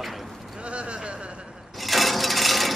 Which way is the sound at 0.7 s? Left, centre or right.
Right.